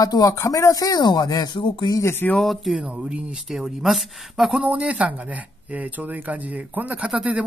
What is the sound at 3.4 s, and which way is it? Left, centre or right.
Speech, centre.